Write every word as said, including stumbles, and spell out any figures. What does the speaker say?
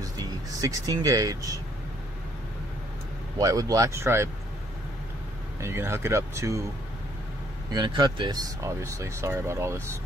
The sixteen gauge white with black stripe, and you're gonna hook it up to, you're gonna cut this, obviously, sorry about all this.